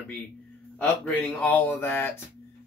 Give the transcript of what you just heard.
Be upgrading all of that.